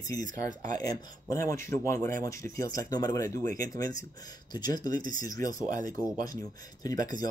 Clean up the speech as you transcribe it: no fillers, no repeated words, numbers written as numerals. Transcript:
See these cards, I am what I want you to want, what I want you to feel. It's like no matter what I do, I can't convince you to just believe this is real. So I let go, watching you turn your back because you're.